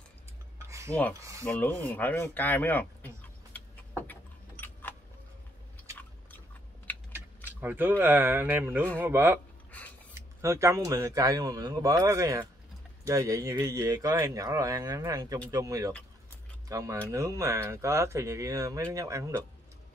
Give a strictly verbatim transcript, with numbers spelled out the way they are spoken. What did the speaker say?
Đúng rồi, đồ nướng mình phải nó cay mới không? Hồi trước là anh em mình nướng không có bớt. Nó chấm của mình là cay nhưng mà mình không có bớt cái nhà. Do vậy nhiều khi về có em nhỏ rồi ăn nó ăn chung chung thì được. Còn mà nướng mà có ớt thì nhiều khi mấy đứa nhóc ăn không được.